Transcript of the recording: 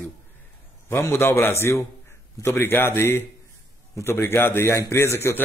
Vamos mudar o Brasil. Muito obrigado aí. Muito obrigado aí. A empresa que eu